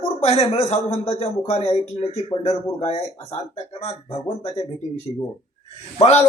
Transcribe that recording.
पाहिल्यामुळे साधू संतांच्या मुखाने ऐकलेलं की पंढरपूर काय आहे, असं अंतःकरणात भगवंताच्या भेटीविषयी गोड. बाळा.